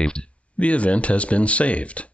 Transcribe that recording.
The event has been saved.